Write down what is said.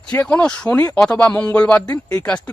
যে কোনো শনি অথবা মঙ্গলবার দিন এই কাজটি।